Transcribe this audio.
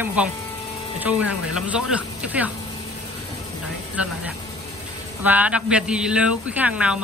Một vòng để cho khách hàng có thể nắm rõ được. Tiếp theo. Đấy, rất là đẹp. Và đặc biệt thì nếu quý khách hàng nào.